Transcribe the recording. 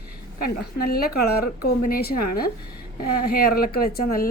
കണ്ടോ, നല്ല കളർ കോമ്പിനേഷനാണ്. ഹെയറിലൊക്കെ വെച്ചാൽ നല്ല